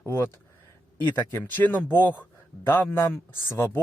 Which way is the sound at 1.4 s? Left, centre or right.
Left.